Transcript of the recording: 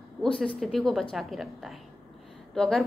उस स्थिति को बचा के रखता है। तो अगर